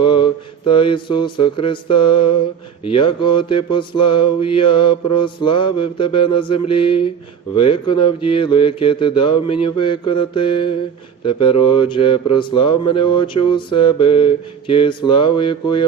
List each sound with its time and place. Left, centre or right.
0.0 s mantra: centre
0.7 s speech: centre